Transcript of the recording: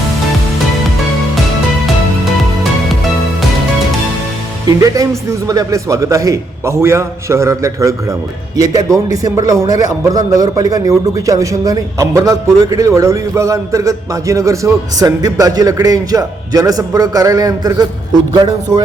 India times news मध्ये आपले स्वागत आहे. पाहूया शहरातल्या ठळक घडामोडी. येत्या 2 डिसेंबरला होणाऱ्या अंबरनाथ नगरपालिका निवडणुकीच्या अनुषंगाने अंबरनाथ पूर्वेकडील वडवली विभागांतर्गत माजी नगरसेवक संदीप दाजी लकडे यांच्या जनसंपर्क कार्यालयाअंतर्गत उद्घाटन सोहळ्याचे.